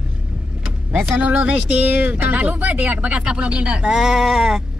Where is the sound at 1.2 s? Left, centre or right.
Right.